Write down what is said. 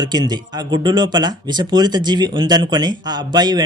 దొరికింది. ఆ గుడ్డు లోపల విషపూరిత జీవి ఉందనుకొని ఆ అబ్బాయి.